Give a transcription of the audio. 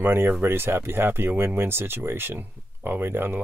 Money, everybody's happy, happy, a win-win situation all the way down the line.